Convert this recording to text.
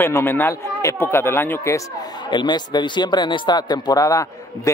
Fenomenal época del año que es el mes de diciembre en esta temporada.